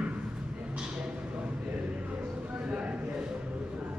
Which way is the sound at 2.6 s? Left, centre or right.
Right.